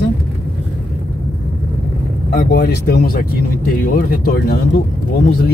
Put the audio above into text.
Agora estamos aqui no interior, retornando. Vamos.